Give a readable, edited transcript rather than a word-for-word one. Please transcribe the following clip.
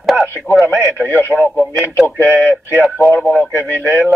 Ma sicuramente, io sono convinto che sia Formolo che Villela